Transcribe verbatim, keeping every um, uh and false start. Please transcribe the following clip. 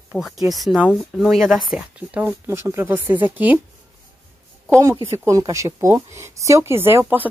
Porque senão não ia dar certo. Então, tô mostrando pra vocês aqui como que ficou no cachepô. Se eu quiser, eu posso